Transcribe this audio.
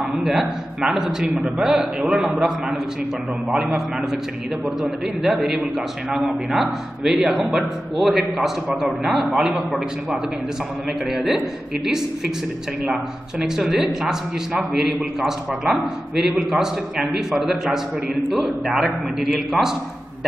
அங்கே மேனுஃபேக்சரிங் பண்ணுறப்ப எவ்வளோ number of manufacturing பண்ணுறோம், volume of manufacturing, இதை பொறுத்து வந்துட்டு இந்த வேரியபிள் காஸ்ட் என்ன ஆகும் அப்படின்னா வேரி ஆகும். But over head cost பார்த்தோம் அப்படின்னா வால்யூம் ஆஃப் ப்ரொடக்ஷனுக்கும் அதுக்கும் எந்த சம்மந்தமே கிடையாது. It is fixed, சரிங்களா? ஸோ நெக்ஸ்ட் வந்து classification of variable cost பார்க்கலாம். Variable cost can be further classified into direct material cost,